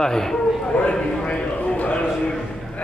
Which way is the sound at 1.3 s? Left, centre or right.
Left.